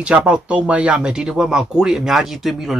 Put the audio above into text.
ချာပေါက်3မှတ်ရမယ်။ဒီတစ်ပွဲမှာဂိုးတွေအများကြီးသွင်းပြီးတော့